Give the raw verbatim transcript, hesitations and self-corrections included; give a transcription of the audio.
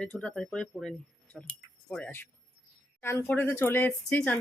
চুলটা তাড়াতাড়ি করে পরে নিই, চলো পরে আসবো। চান করে তো চলে এসেছি, চান।